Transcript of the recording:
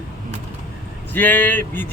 যে।